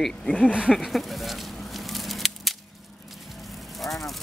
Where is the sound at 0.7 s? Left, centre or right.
Centre.